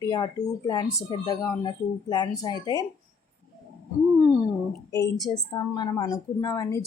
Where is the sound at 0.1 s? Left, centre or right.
Centre.